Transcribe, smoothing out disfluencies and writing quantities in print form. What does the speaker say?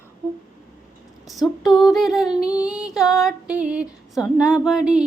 சுட்டு விரல் நீ காட்டி சொன்னபடி.